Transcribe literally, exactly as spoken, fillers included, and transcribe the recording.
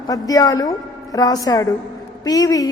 పద్యాలు రాశాడు. పివి.